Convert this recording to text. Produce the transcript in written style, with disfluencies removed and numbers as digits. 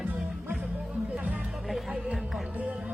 เมื่อสักครู่ก็คือ ก็คือพระเอกของเรื่อง